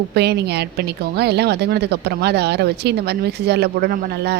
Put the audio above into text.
உப்பையும் நீங்கள் ஆட் பண்ணிக்கோங்க. எல்லாம் வதங்கினதுக்கப்புறமா அதை ஆற வச்சு இந்த மாதிரி மிக்ஸி ஜாரில் போட்டு நம்ம நல்லா.